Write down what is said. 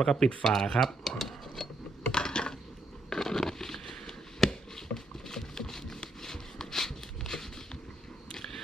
แล้วก็ปิดฝาครับ